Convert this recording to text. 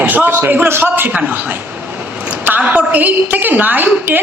সব এগুলো সব শেখানো হয়। তারপর 8 থেকে 9, 10।